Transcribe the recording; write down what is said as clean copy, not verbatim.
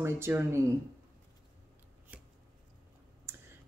Journey.